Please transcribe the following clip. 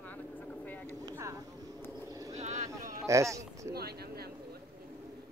Ezt. Majdnem nem volt.